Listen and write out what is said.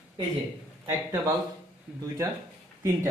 এই যে একটা বাল্ব, দুইটা, তিনটা।